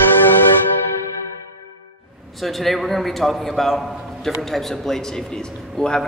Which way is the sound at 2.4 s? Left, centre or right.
Centre.